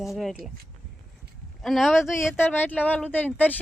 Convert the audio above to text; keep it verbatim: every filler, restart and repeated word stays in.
એટલે. અને હવે જોઈએ અત્યારમાં એટલા વાલ ઉતારીને તરશે.